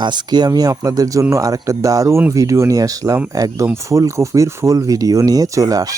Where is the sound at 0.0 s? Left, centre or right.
Right.